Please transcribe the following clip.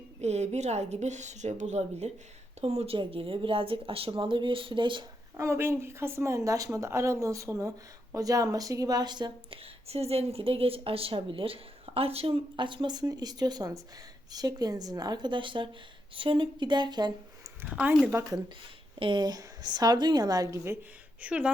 Bir ay gibi süre bulabilir. Tomurcuya geliyor. Birazcık aşamalı bir süreç. Ama benimki Kasım ayında açmadı. Aralığın sonu, ocağın başı gibi açtı. Sizlerinki de geç açabilir. Açmasını istiyorsanız çiçeklerinizin arkadaşlar sönüp giderken aynı bakın sardunyalar gibi şuradan.